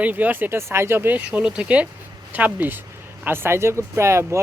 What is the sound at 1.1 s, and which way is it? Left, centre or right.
Speech, right.